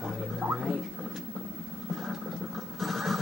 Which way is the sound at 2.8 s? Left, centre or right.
Centre.